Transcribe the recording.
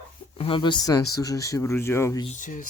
No bez sensu, że się brudzi. O, widzicie?